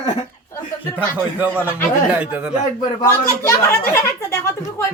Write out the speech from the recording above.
কিতা হইতো মানে মুখে আইতাছে না। একবারে বাবার মতো। দেখো তুমি কই।